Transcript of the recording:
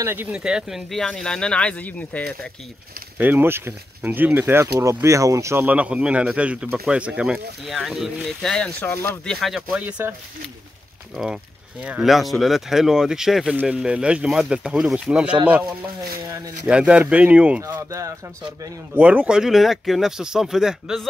أنا أجيب نتايات من دي يعني، لأن أنا عايز أجيب نتايات أكيد. إيه المشكلة؟ نجيب نتايات ونربيها وان شاء الله ناخد منها نتائج وتبقى كويسة كمان. يعني النتايه ان شاء الله في دي حاجة كويسة. يعني لا سلالات حلوة، اديك شايف العجل معدل تحويله بسم الله ما شاء الله. لا والله يعني ده 40 يوم. ده 45 يوم بالظبط. وروك عجول هناك نفس الصنف ده. بالظبط.